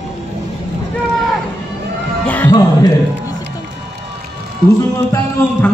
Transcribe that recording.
아, 예. 우승은 땅은.